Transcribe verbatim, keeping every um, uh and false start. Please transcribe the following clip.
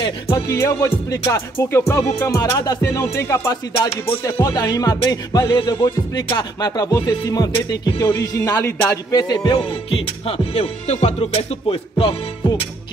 Só que eu vou te explicar, porque eu provo, camarada, cê não tem capacidade. Você pode rimar bem, beleza, eu vou te explicar. Mas pra você se manter tem que ter originalidade. Percebeu que hum, eu tenho quatro versos, pois provo que